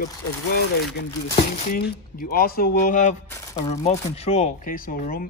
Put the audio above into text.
As well, that you're going to do the same thing. You also will have a remote control. Okay, so